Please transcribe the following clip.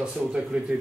Zase utekly ty.